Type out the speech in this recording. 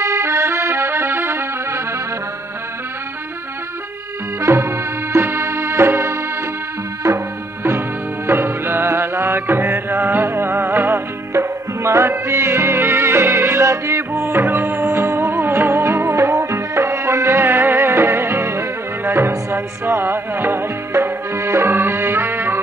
Mulalah gerang, matilah dibunuh, onde lah nyo sansai.